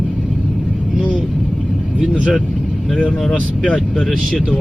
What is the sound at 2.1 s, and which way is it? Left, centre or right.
Vehicle, right.